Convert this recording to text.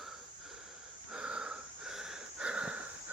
(no speech)